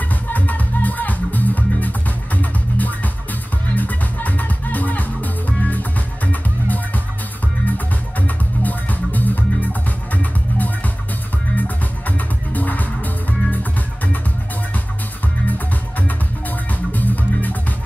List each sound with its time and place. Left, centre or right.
0.1 s music: left
12.5 s music: left
15.4 s music: left